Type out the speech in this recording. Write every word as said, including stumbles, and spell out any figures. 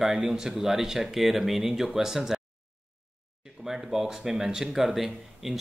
Kindly उनसे गुजारिश है कि रिमेनिंग जो क्वेश्चंस हैं कमेंट बॉक्स में मेंशन कर दें। इन।